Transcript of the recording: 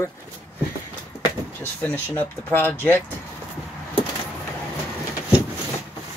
Just finishing up the project.